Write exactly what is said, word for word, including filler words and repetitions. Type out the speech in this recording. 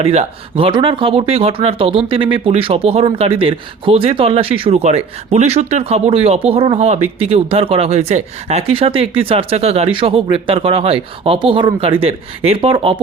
ঘটনার খবর পেয়ে ঘটনার তদন্তে নেমে পুলিশ অপহরণকারীদের খোঁজে তল্লাশি শুরু করে। পুলিশ সূত্রের খবর, ওই অপহরণ হওয়া ব্যক্তিকে উদ্ধার করা হয়েছে। একই সাথে একটি চারচাকা গাড়ি সহ গ্রেপ্তার করা হয় অপহরণকারীদের। এরপর অপ।